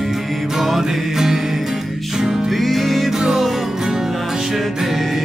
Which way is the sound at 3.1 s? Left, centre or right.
Centre.